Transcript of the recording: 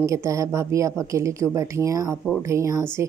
कहता है भाभी आप अकेले क्यों बैठी हैं, आप उठे यहाँ से।